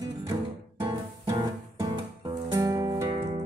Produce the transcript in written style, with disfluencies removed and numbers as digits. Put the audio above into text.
(no speech)